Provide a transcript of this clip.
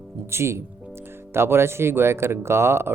জি। তারপর আছে গয়াকার গা।